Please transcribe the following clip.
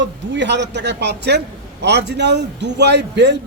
2000 টাকায় পাচ্ছেন original Dubai bell.